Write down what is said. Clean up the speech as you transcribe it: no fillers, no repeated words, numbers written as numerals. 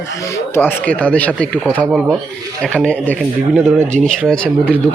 তো আজকে তাদের সাথে একটু কথা বলবো। এখানে দেখেন বিভিন্ন ধরনের জিনিস রয়েছে মুদির দোকান।